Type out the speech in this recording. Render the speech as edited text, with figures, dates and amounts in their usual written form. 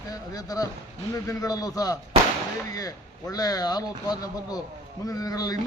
ಅದೇ ಥರ ಮುಂದಿನ ದಿನಗಳಲ್ಲೂ ಸಹ ಡೈರಿಗೆ ಒಳ್ಳೆಯ ಹಾಲು ಉತ್ಪಾದನೆ ಬಂದು ಮುಂದಿನ ದಿನಗಳಲ್ಲಿ ಇನ್ನೂ.